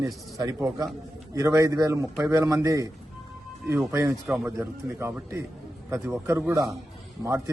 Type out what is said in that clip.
సరిపోక 25,000 30,000 మంది ఇవి ఉపయోగించుకోవడం జరుగుతుంది. కాబట్టి ప్రతి ఒక్కరు కూడా మారుతి.